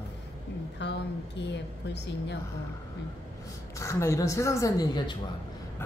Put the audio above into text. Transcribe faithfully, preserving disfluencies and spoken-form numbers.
음, 다음 기회에 볼 수 있냐고. 음. 참 나 이런 세상 사는 얘기가 좋아.